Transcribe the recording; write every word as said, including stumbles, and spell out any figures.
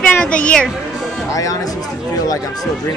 Fan of the year. I honestly still feel like I'm still dreaming.